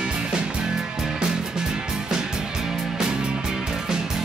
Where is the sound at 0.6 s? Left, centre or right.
Centre.